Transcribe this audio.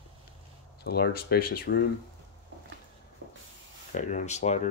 It's a large spacious room. Got your own slider.